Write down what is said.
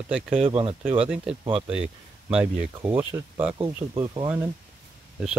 That curve on it too. I think that might be maybe a corset buckles that we're finding. There's